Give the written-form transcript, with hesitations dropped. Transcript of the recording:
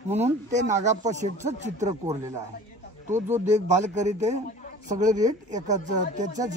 म्हणून ते नागाप्पा शेठचं चित्र कोरलेलं आहे. तो जो देखभाल करीत आहे, सगळे रेट एकाच त्याच्याच.